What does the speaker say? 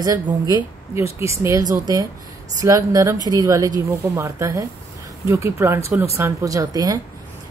घोंघे जो उसकी स्नेल्स होते हैं। स्लग नरम शरीर वाले जीवों को मारता है जो कि प्लांट्स को नुकसान पहुंचाते हैं।